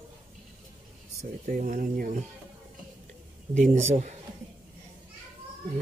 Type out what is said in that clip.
So ito yung ano niya, Denso.